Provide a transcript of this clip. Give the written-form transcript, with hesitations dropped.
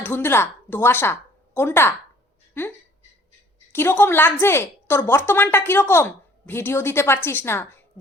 ধুন্দলা, ধোঁয়াশা, কোনটা? কীরকম লাগছে তোর বর্তমানটা কীরকম? ভিডিও দিতে পারছিস না।